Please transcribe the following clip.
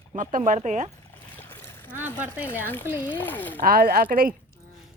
మొత్తం పడతాయా? పడతాయిలే అంకుల్. అక్కడే.